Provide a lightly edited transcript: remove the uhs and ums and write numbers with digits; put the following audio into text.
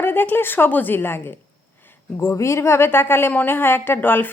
দেখলে সবুজই লাগে, গভীরভাবে তাকালে মনে হয় একটা ডলফিন।